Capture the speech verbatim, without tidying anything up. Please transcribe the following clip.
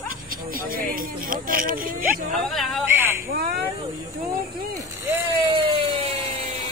Okay. Okay, ready? Hawak lang, hawak lang. One, two, three. Yay!